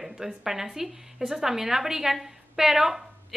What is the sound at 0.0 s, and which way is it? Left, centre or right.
A woman's voice, centre.